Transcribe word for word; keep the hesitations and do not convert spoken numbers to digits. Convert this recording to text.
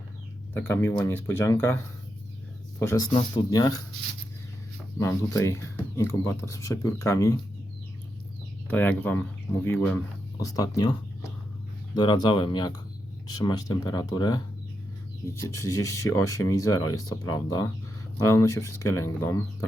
Taka miła niespodzianka. Po szesnastu dniach mam tutaj inkubator z przepiórkami. Tak jak Wam mówiłem ostatnio, doradzałem, jak trzymać temperaturę. Widzicie, trzydzieści osiem i zero jest co prawda, ale one się wszystkie lęgną.